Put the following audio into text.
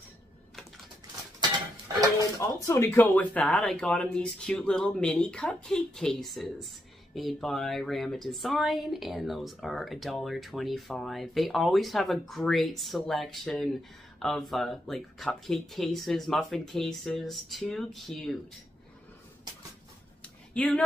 And also to go with that, I got him these cute little mini cupcake cases made by Rama Design, and those are $1.25. They always have a great selection of like cupcake cases, muffin cases. Too cute. You know.